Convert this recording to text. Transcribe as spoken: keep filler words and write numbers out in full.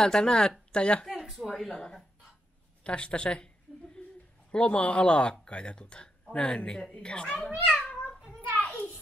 Täältä näyttää ja Telksua illalla katsoa. Tästä se loma alkaa ja tuota, näin niin.